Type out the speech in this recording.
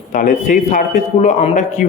তাহলে সেই সারফেসগুলো আমরা কী